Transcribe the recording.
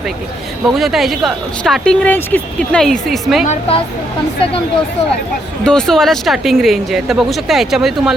पैकी बघू शकता, ह्याची स्टार्टिंग रेंज कितना है इसमें? हमारे पास कम से कम 200 वाला. 200 वाला स्टार्टिंग रेंज आहे. तर बघू शकता, ह्याच्यामध्ये तुम्हाला.